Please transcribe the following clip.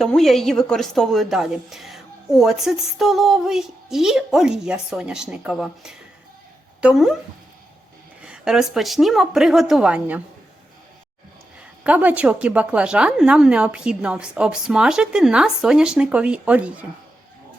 Тому я її використовую далі. Оцет столовий і олія соняшникова. Тому розпочнімо приготування. Кабачок і баклажан нам необхідно обсмажити на соняшниковій олії.